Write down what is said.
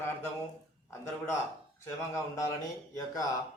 అర్థము అందరూ కూడా క్షేమంగా ఉండాలని ఈ యొక్క.